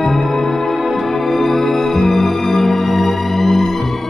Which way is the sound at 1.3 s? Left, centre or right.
Centre.